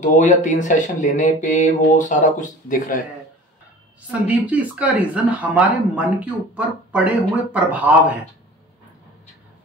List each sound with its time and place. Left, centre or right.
0.0 s speech: left
4.1 s speech: centre